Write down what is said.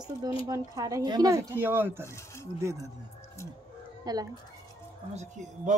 दोनों बहन खा रही है। कि ना बेटा? खियावा होता वो दे दे। चला। हमसे।